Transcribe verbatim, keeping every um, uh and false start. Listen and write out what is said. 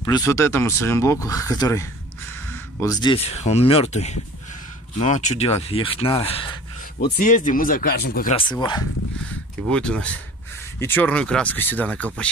Плюс вот этому сайлентблоку, который вот здесь, он мертвый. Но что делать, ехать надо. Вот съездим и закажем как раз его. И будет у нас и черную краску сюда на колпачок.